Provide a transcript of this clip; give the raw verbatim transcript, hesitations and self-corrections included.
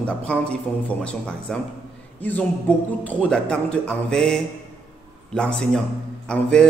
D'apprendre, ils font une formation par exemple, ils ont beaucoup trop d'attentes envers l'enseignant, envers.